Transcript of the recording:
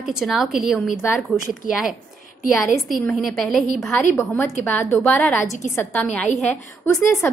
के चुनाव के लिए उम्मीदवार घोषित किया है। टीआरएस 3 महीने पहले ही भारी बहुमत के बाद दोबारा राज्य की सत्ता में आई है। उसने।